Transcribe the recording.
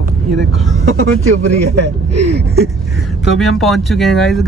ये देखो चुप रही है। तो अभी हम पहुंच चुके हैं गाइस।